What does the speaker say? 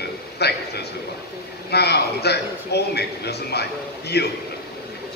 带给这车款。那我们在欧美主要是卖125的。